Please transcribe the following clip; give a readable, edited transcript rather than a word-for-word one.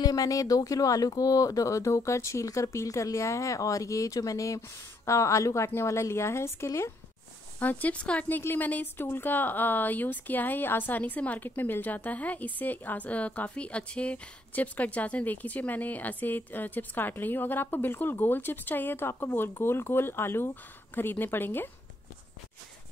लिए मैंने 2 किलो आलू को धोकर छील कर पील कर लिया है और ये जो मैंने आलू काटने वाला लिया है इसके लिए। चिप्स काटने के लिए मैंने इस टूल का यूज़ किया है। ये आसानी से मार्केट में मिल जाता है। इससे काफ़ी अच्छे चिप्स कट जाते हैं। देखिए मैंने ऐसे चिप्स काट रही हूँ। अगर आपको बिल्कुल गोल चिप्स चाहिए तो आपको गोल गोल आलू खरीदने पड़ेंगे।